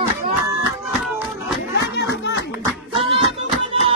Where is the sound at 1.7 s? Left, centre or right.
Left.